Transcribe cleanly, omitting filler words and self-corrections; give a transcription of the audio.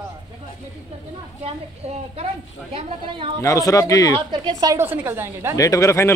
देखो ये चीज करके ना कैमरे, करण कैमरा तेरा यहाँ होगा और सर आपकी हाथ करके साइडों से निकल जाएंगे। डेट वगैरह फाइनल।